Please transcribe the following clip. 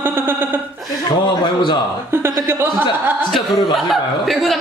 경험 한번 해보자. 진짜 진짜 돌을 맞을까요? 배구장.